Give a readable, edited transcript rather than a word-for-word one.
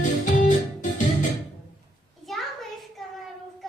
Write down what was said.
Я мишка нарушка.